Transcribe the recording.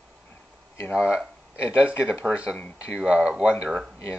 You know, it does get a person to wonder, you